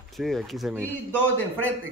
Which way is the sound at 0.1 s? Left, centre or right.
Centre.